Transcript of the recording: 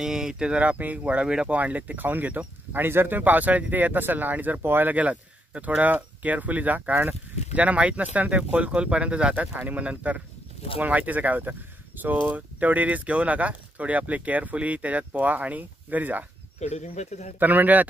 आणि इथे जरा आपण वडा बिडा पाव आणले ते खाऊन घेतो. आणि जर तुम्ही पावसाळ्यात इथे येत असाल ना आणि जर पोहायला गेलात तर थोडं केअरफुली जा, कारण ज्यांना माहीत नसतं ना ते खोल खोलपर्यंत जातात आणि मग नंतर तुम्हाला माहितीच आहे काय होतं. सो तेवढी रिस्क घेऊ नका, थोडी आपले केअरफुली त्याच्यात पोहा आणि घरी जा. तर म्हणजे.